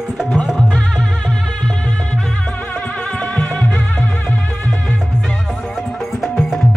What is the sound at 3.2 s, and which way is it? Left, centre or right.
Music, left.